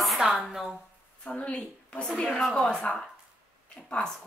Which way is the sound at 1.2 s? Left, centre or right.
Left.